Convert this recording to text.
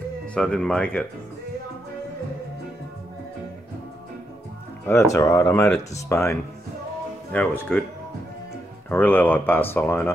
So I didn't make it. But that's alright, I made it to Spain. That was good. I really like Barcelona.